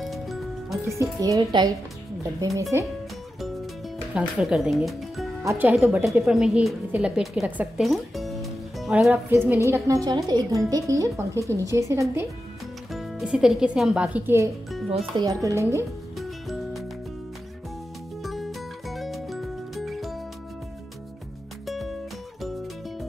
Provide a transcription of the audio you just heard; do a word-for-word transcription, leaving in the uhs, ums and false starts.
और किसी air tight डब्बे में इसे ट्रांसफ़र कर देंगे। आप चाहे तो बटर पेपर में ही इसे लपेट के रख सकते हैं, और अगर आप फ्रिज में नहीं रखना चाह रहे तो एक घंटे के लिए पंखे के नीचे इसे रख दें। इसी तरीके से हम बाकी के रोल्स तैयार कर लेंगे।